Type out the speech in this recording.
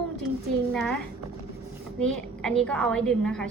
จริงๆนะ นี่อันนี้ก็เอาไว้ดึงนะคะ